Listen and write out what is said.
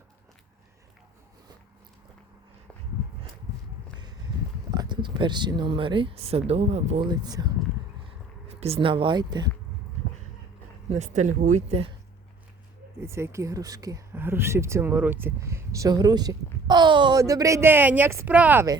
А тут перші номери, Садова вулиця. Впізнавайте, ностальгуйте. Дивіться, які грушки. Груші в цьому році. Що груші? О, добрий день, як справи?